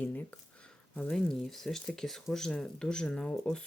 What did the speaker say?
Віник. Але ні, все ж таки схоже дуже на.